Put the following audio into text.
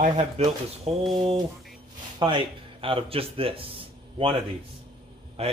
I have built this whole pipe out of just this, one of these. I